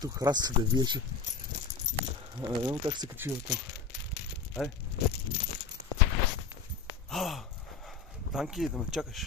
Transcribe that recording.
Тук храст да виеше. Не знам как се качива там. Ай. Танки, да ме чакаш.